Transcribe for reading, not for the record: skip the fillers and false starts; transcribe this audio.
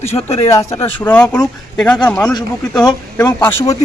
সত্বর এই রাস্তাটা সুরাহা করুক, এখানকার মানুষ উপকৃত হোক এবং পার্শ্ববর্তী।